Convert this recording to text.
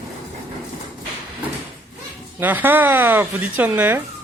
아하, 부딪혔네.